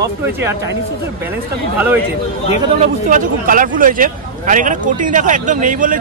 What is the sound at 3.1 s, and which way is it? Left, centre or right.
A man's voice, right.